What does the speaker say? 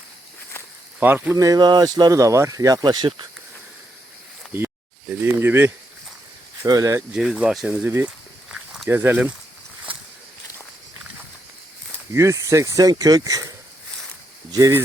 Farklı meyve ağaçları da var. Yaklaşık dediğim gibi şöyle ceviz bahçemizi bir gezelim. 180 kök ceviz.